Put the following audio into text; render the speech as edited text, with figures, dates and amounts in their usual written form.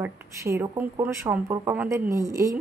But সেই রকম কোনো সম্পর্ক আমাদের নেই। এই।